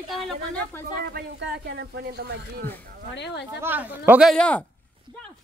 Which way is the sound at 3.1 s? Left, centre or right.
Left.